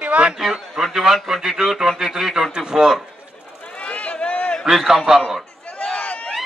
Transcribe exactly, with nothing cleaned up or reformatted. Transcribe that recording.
Twenty twenty one twenty two twenty three twenty four please come forward.